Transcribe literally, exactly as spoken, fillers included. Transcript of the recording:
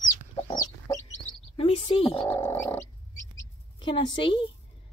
Let me see. Can I see?